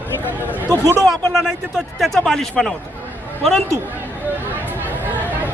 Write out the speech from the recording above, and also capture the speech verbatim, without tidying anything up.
तो फोटो वापरला नाही, ते तो त्याचा बालिशपणा होता. परंतु.